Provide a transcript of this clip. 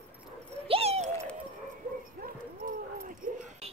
Yay! Good boy.